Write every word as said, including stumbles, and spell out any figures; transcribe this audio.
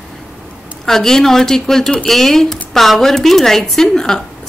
Again alt equal to A power B writes in uh,